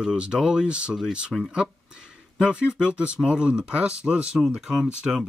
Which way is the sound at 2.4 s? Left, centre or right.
Centre.